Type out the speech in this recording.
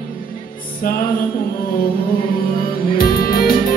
Sar mure.